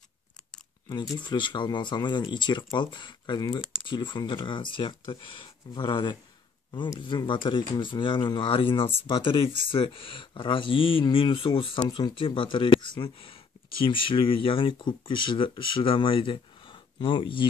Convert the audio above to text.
Мінекей, флешка алмаса алмай, яғни итеріп қалып, кәдімгі телефондарға сияқты барады. Мынау біздің батарейкамыз, яғни оның оригиналсыз батарейкасы. Ең минусы осы Самсунгте батарейкасының кемшілігі, яғни көпке шыдамайды. Мынау.